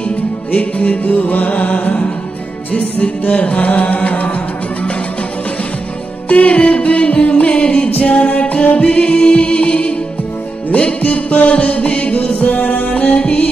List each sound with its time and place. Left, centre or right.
0.5 s music: left
6.2 s music: left
7.9 s music: left
12.4 s music: left
12.9 s music: left